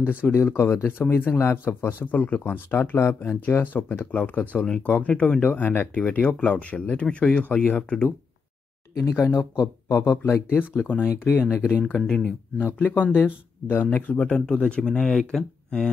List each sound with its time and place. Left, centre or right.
0.0 s speech: left
0.3 s speech: left
2.0 s speech: left
9.2 s speech: left
9.8 s speech: left
11.5 s speech: centre
12.5 s speech: left; by 15.9 s centre